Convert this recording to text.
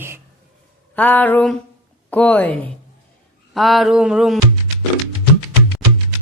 આ રૂમ કોઈ નહીં. આ રૂમ.